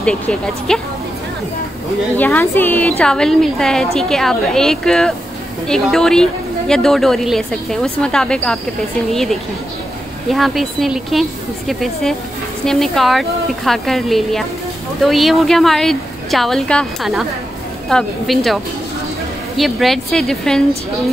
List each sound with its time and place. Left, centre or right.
0.0 s a woman's voice: centre
2.1 s a woman's voice: centre